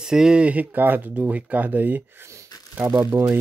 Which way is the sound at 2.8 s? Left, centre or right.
Right.